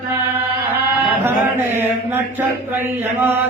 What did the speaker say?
భరణేర్నక్షత్రం యమో.